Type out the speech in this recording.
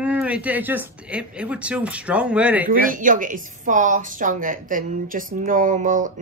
It was too strong, weren't it? Greek yogurt is far stronger than just normal,